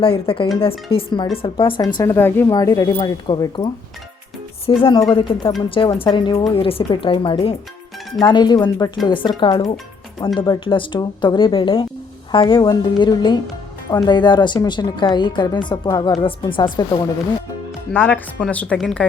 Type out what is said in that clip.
ಇರುತ್ತೆ ಕೈಯಿಂದ ಪೀಸ್ ಮಾಡಿ ಸ್ವಲ್ಪ ಸಣ್ಣ ಸಣ್ಣದಾಗಿ ಮಾಡಿ ರೆಡಿ ಮಾಡಿ ಇಟ್ಕೋಬೇಕು. ಸೀಸನ್ ಹೋಗೋದಕ್ಕಿಂತ ಮುಂಚೆ ಒಂದ್ಸರಿ ನೀವು ಈ ರೆಸಿಪಿ ಟ್ರೈ ಮಾಡಿ. ನಾನಿಲ್ಲಿ ಒಂದು ಬಟ್ಲು ಹೆಸರು ಕಾಳು, ಒಂದು ಬಟ್ಲಷ್ಟು ತೊಗರಿಬೇಳೆ, ಹಾಗೆ ಒಂದು ಈರುಳ್ಳಿ, ಒಂದು 5-6 ಹಸಿಮೆಣಸಿನಕಾಯಿ, ಕರಿಬೇವಿನ ಸೊಪ್ಪು ಹಾಗೂ ಅರ್ಧ ಸ್ಪೂನ್ ಸಾಸಿವೆ ತೊಗೊಂಡಿದ್ದೀನಿ. 4 ಸ್ಪೂನಷ್ಟು ತೆಂಗಿನಕಾಯಿ.